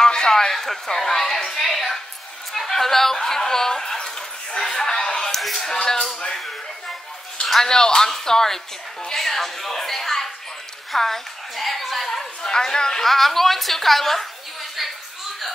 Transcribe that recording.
I'm sorry it took so long. Hello, people. Hello. I know, I'm sorry, people. Hi. I know. I'm going to, Kyla.